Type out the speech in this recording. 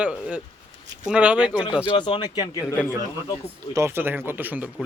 ওনারা হবে কন্ট্রাস্ট। দেওয়া আছে, অনেক can can. Can can. ওনাটাও খুব টপসটা দেখেন কত সুন্দর।